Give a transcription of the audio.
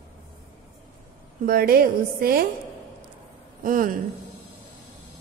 बड़े उसे उन।